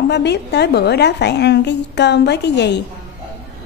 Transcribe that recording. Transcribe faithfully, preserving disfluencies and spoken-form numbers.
Có biết tới bữa đó phải ăn cái cơm với cái gì.